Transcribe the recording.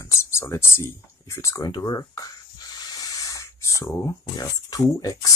So let's see if it's going to work. So we have 2x.